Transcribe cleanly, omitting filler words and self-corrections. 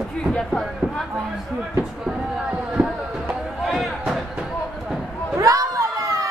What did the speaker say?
Gül yapalım. Bravo.